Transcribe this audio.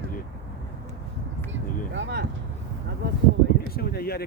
Или. Рама, на два слова. У меня сегодня Ярик.